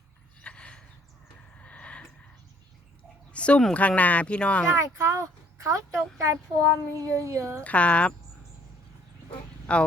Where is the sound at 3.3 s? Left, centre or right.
Centre.